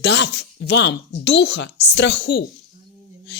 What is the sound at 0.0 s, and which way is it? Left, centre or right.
A woman's voice, left.